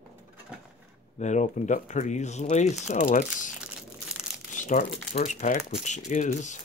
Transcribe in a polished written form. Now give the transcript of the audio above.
That opened up pretty easily, so let's start with the first pack, which is